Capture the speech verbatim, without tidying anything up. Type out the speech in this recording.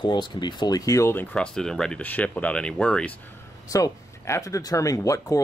Corals can be fully healed, encrusted, and ready to ship without any worries. So after determining what coral